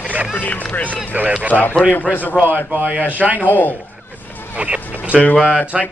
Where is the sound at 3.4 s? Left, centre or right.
Left.